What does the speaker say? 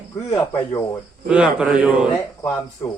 เพื่อประโยชน์ เพื่อประโยชน์ และความสุข